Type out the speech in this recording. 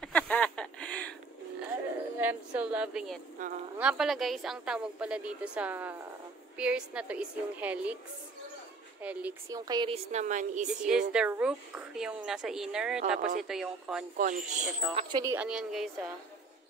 I'm so loving it. Nga pala guys, ang tawag pala dito sa pierce na to is yung helix. Helix. Yung kay Riz naman is yung This is the rook, yung nasa inner. Tapos ito yung conch. Conch. Ito. Actually, ano yan guys ah.